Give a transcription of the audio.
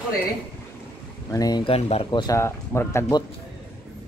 Ano yung kan barko sa murag tagbot.